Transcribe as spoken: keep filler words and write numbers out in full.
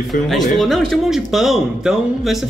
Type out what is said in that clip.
Foi um A gente falou, não, a gente tem um monte de pão, então vai ser.